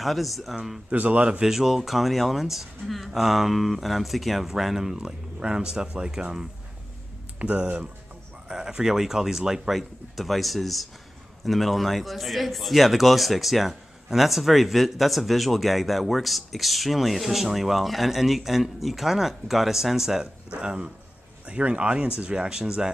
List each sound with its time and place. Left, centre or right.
0.0 s a man's voice: centre
0.8 s speech: right
1.4 s a man's voice: centre
7.3 s speech: right
8.5 s a man's voice: centre
20.4 s speech: right